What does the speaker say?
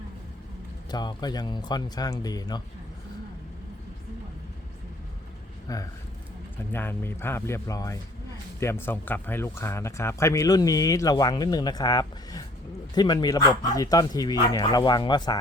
จอก็ยังค่อนข้างดีเนาะ สัญญาณมีภาพเรียบร้อย เตรียมส่งกลับให้ลูกค้านะครับ ใครมีรุ่นนี้ระวังนิดนึงนะครับ ที่มันมีระบบดิจิตอลทีวีเนี่ย ระวังว่าสาย